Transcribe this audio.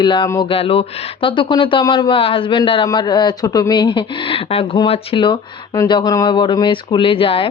দিলাম, ও গেল। ততক্ষণে তো আমার হাজব্যান্ড আর আমার ছোটো মেয়ে ঘুমাচ্ছিল, যখন আমার বড় মেয়ে স্কুলে যায়।